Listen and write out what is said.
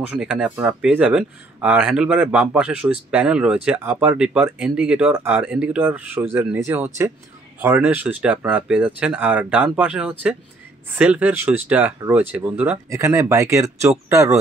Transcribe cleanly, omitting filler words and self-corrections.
এখানে আপনারা পেয়ে যাবেন। আর হ্যান্ডেলবারের বাম পাশে সুইচ প্যানেল রয়েছে, আপার ডিপার ইন্ডিকেটর, আর ইন্ডিকেটর সুইচের নিচে হচ্ছে হর্নের সুইচটা আপনারা পেয়ে যাচ্ছেন। আর ডান পাশে হচ্ছে সেলফের সুইচটা রয়েছে। বন্ধুরা, এখানে বাইকের চোখটা রয়েছে।